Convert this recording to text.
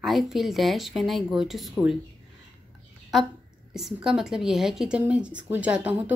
I feel dash when I go to school. अब इसका मतलब यह है कि जब मैं स्कूल जाता हूँ तो।